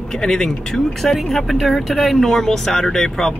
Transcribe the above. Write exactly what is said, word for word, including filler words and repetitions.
Anything too exciting happened to her today. Normal Saturday probably.